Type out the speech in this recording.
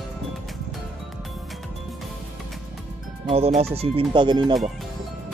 Mga to nasa 50 ganina ba?